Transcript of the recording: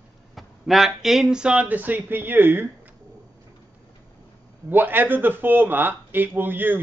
Now inside the CPU, whatever the format, it will use.